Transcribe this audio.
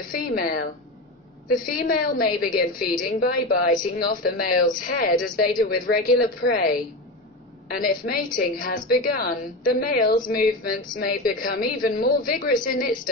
Female. The female may begin feeding by biting off the male's head as they do with regular prey. And if mating has begun, the male's movements may become even more vigorous in its